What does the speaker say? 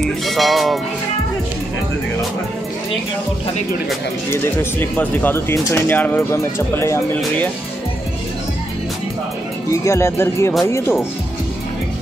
सब। ये देखो स्लीपर्स दिखा दो, 399 रुपये में चप्पलें यहाँ मिल रही है। ये क्या लेदर की है भाई ये तो।